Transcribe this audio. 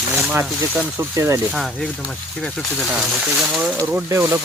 म्हणजे मातीचे कण सुट्टे झाले. हा, एकदम अशी ठीक आहे, सुट्टी झाली. मग त्याच्यामुळे रूट डेव्हलप.